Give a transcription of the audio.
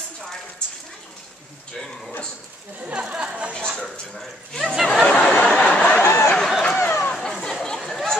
Started tonight. Jane Morrison. She started tonight.